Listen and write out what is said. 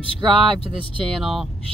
Subscribe to this channel.